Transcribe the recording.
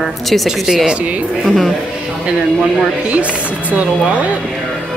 268. 268. And then one more piece. It's a little wallet.